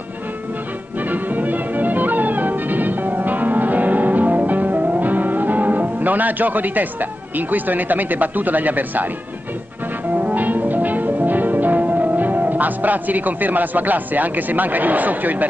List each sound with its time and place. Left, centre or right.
1.0 s music: right
10.1 s music: right